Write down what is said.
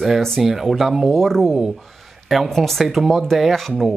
Assim, o namoro é um conceito moderno.